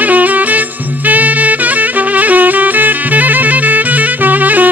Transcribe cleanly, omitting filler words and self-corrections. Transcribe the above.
(no speech)